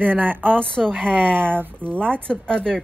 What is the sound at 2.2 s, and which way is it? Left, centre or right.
Speech, left.